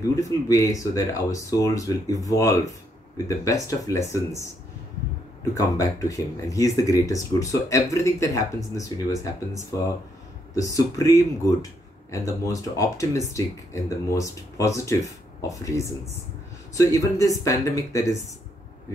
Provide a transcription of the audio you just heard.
Beautiful way so that our souls will evolve with the best of lessons to come back to Him. And He is the greatest good. So everything that happens in this universe happens for the supreme good and the most optimistic and the most positive of reasons. So even this pandemic that is